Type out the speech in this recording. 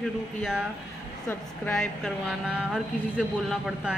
शुरू किया, सब्सक्राइब करवाना, हर किसी से बोलना पड़ता है।